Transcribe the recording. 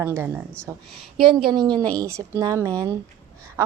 Ganon. So, yun, ganun yung naisip namin.